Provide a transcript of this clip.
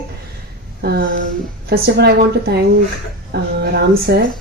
First of all, I want to thank Ram sir.